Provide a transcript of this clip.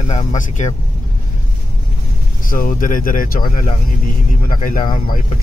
Na masikip. So dire-diretso ka na lang, hindi mo na kailangan makipag